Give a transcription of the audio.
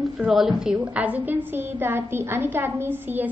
For all of you, as you can see that the Unacademy